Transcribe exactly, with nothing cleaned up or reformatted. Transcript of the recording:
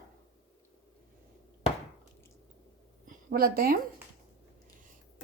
இவ்வளோத்தையும்.